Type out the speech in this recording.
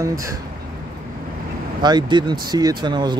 And I didn't see it when I was